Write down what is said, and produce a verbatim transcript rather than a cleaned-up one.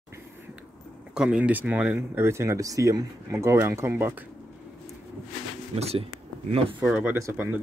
Come in this morning, everything at the same. I go away and come back. Let me see. Enough fur over this up on the